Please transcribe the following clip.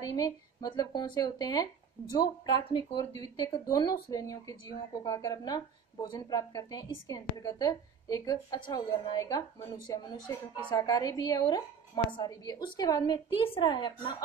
में मतलब कौन से होते हैं, जो प्राथमिक और द्वितीयक दोनों श्रेणियों के जीवों को खाकर अपना भोजन प्राप्त करते हैं। इसके अंतर्गत एक अच्छा उदाहरण आएगा मनुष्य। मनुष्य क्योंकि शाकाहारी भी है और मांसाहारी भी है। उसके बाद में तीसरा है अपना।